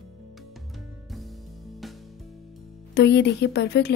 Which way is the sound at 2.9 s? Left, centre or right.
Left.